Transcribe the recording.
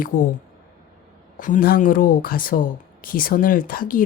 군항으로 가서 기선을 타기로.